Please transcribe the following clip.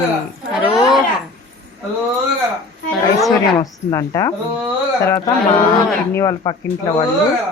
ఐశ్వర్యం వస్తుందంట. తర్వాత మా పిన్ని వాళ్ళ పక్కింట్లో వాళ్ళు.